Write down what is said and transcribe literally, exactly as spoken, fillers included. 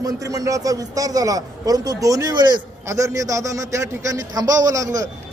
मंत्रिमंडळाचा विस्तार झाला, परंतु दोन्ही वेळेस आदरणीय दादांना त्या ठिकाणी थांबावं लागलं.